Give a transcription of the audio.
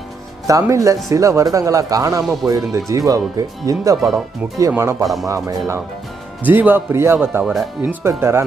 தமிழில் சில வருடங்களாக காணாமல் போயிருந்த ஜீவாவுக்கு இந்த படம் முக்கியமான படமாக அமையலாம். ஜீவா பிரியாவை தவிர இன்ஸ்பெக்டராக